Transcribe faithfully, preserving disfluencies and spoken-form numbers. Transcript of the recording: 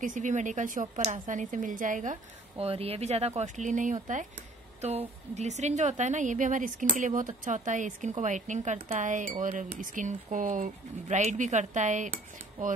किसी भी medical shop पर आसानी से मिल जाएगा और ये भी ज़्यादा कॉस्टली नहीं होता है। तो ग्लिसरीन जो होता है ना, ये भी हमारी स्किन के लिए बहुत अच्छा होता है। स्किन को वाइटनिंग करता है और स्किन को ब्राइट भी करता है और।